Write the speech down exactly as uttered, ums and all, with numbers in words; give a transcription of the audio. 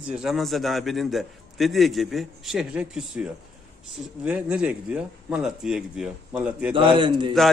Ramazan abinin de dediği gibi şehre küsüyor. Ve nereye gidiyor? Malatya'ya gidiyor. Malatya'ya Darende'ye.